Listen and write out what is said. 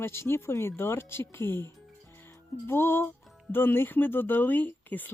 Смачні помідорчики, бо до них ми додали кислий.